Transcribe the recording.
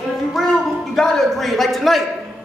And if you real, you gotta agree. Like tonight.